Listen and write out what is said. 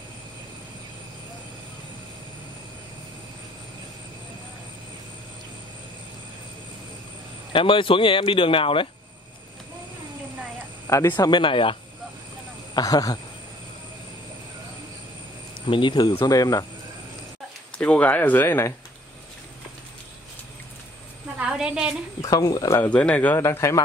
Em ơi, xuống nhà em đi đường nào đấy? Đường này ạ. À, đi sang bên này à? À. Mình đi thử xuống đây em nào. Cái cô gái ở dưới này này. Mặc áo đen đen á. Không, là ở dưới này cơ, đang thái măng.